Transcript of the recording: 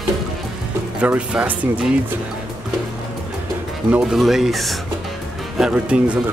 Very fast indeed. No delays. Everything's under